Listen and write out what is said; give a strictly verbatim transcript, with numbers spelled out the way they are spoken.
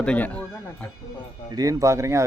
பார்த்தீங்க, திடீர்னு பார்க்குறீங்க.